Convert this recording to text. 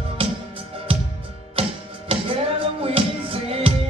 Together we sing.